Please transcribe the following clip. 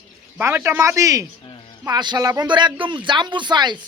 বামেরটা মাদি। মাশাআল্লাহ বন্ধুরা, একদম জাম্বু সাইজ।